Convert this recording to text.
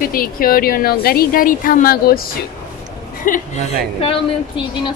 ティ恐竜のガリガリ卵シュ。長いね。 Pearl Milk Tea.